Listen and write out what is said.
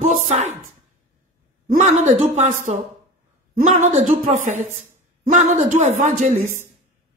Both sides. Man no dey do pastor. Man no dey do prophet. Man no dey do evangelist.